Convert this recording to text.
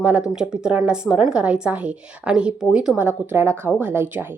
तुम्हाला तुमच्या पितरांना स्मरण करायचं आहे आणि ही पोळी तुम्हाला कुत्र्याला खाऊ घालायची आहे.